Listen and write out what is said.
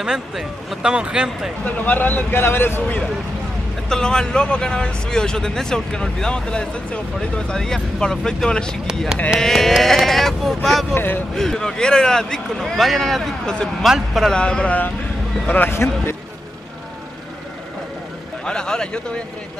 Mente, no estamos en gente. Esto es lo más random que van a ver en su vida. Esto es lo más loco que van a ver en su vida. Yo tendencia porque nos olvidamos de la decencia con Pablito Pesadilla, para los fleites, para las chiquillas. ¡Papo! Yo no quiero ir a las discos, no vayan a las discos, es mal para la gente. Ahora yo te voy a entrevistar.